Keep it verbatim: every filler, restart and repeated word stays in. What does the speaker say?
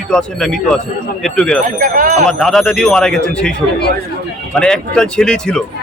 আছেন না মৃত আছেন, একটু আছে। আমার দাদা দাদিও মারা গেছেন সেই সময়, মানে একটা ছেলেই ছিল।